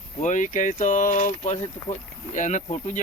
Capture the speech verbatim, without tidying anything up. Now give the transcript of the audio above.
કોઈ કહે તો પછી તો કો- એને ખોટું જ.